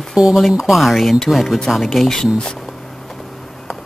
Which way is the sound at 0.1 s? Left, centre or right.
Centre.